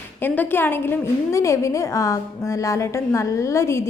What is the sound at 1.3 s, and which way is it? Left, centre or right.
A woman's voice, left.